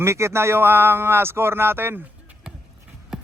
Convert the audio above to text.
Mikit na yung ang score natin.